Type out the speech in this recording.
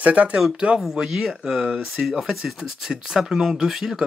Cet interrupteur, vous voyez, c'est simplement deux fils comme